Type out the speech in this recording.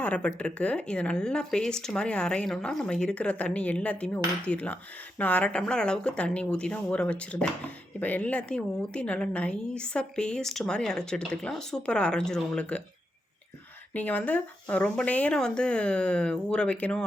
அரைப்பட்டிருக்கு. இதை நல்லா பேஸ்ட் மாதிரி அரையணும்னா நம்ம இருக்கிற தண்ணி எல்லாத்தையுமே ஊற்றிடலாம். நான் அரை டம்ளர் அளவுக்கு தண்ணி ஊற்றி தான் ஊற வச்சுருந்தேன். இப்போ எல்லாத்தையும் ஊற்றி நல்லா நைஸாக பேஸ்ட் மாதிரி அரைச்சி எடுத்துக்கலாம். சூப்பராக அரைஞ்சிரும் உங்களுக்கு. நீங்கள் வந்து ரொம்ப நேரம் வந்து ஊற வைக்கணும்.